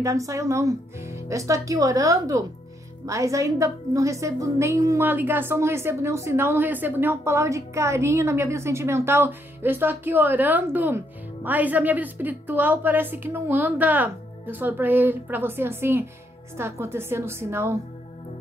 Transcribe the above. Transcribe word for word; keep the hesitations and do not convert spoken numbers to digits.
Não saiu não. Eu estou aqui orando, mas ainda não recebo nenhuma ligação, não recebo nenhum sinal, não recebo nenhuma palavra de carinho na minha vida sentimental. Eu estou aqui orando, mas a minha vida espiritual parece que não anda. Deus fala para ele, para você assim, está acontecendo um sinal.